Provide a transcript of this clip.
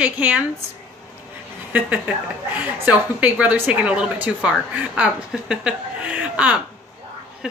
Shake hands. So Big Brother's taking it a little bit too far.